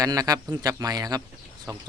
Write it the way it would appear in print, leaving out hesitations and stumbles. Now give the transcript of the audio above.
กันนะครับเพิ่งจับใหม่นะครับสอง